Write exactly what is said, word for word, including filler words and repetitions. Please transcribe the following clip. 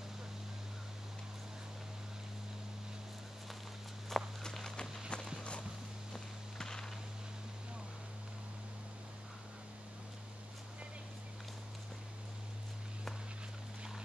(no speech)